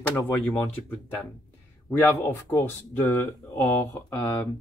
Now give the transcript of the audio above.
Depending on where you want to put them. We have, of course, our